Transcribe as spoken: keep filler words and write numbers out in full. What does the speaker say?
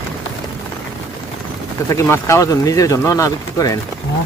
চাচা কি মাছ খাওয়ার জন্য, নিজের জন্য না বিক্রি করেন?